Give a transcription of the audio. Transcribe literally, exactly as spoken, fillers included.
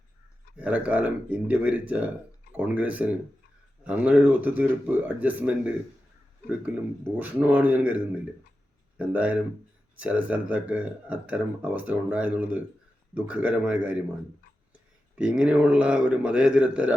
ഏറെക്കാലം ഇന്ത്യ ഭരിച്ച കോൺഗ്രസ്സിന് അങ്ങനൊരു ഒത്തുതീർപ്പ്, അഡ്ജസ്റ്റ്മെൻറ്റ് ഒരിക്കലും ഭൂഷണമാണ് ഞാൻ കരുതുന്നില്ല. എന്തായാലും ചില സ്ഥലത്തൊക്കെ അത്തരം അവസ്ഥ ഉണ്ടായെന്നുള്ളത് ദുഃഖകരമായ കാര്യമാണ്. ഇങ്ങനെയുള്ള ഒരു മതേതരത്വ.